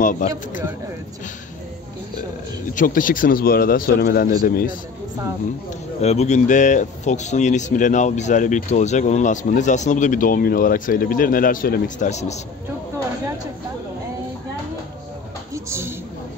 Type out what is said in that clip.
Abart. Yapılıyor, evet. Çok geniş olur. Çok da şıksınız bu arada, söylemeden de edemeyiz. Sağ olun. Bugün de Fox'un yeni ismi Renav bizlerle birlikte olacak. Onun lansmanındayız. Aslında bu da bir doğum günü olarak sayılabilir. Neler söylemek istersiniz? Çok doğru gerçekten. Yani hiç.